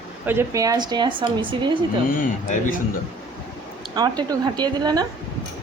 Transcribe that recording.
ওই যে পেঁয়াজ টেঁয়াজ সব মিশিয়ে দিয়েছি তো। হেভি সুন্দর। আমারটা একটু ঘাটিয়ে দিলে না?